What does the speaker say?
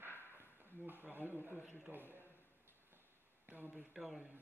Musa han utus tau. Tang pel tang.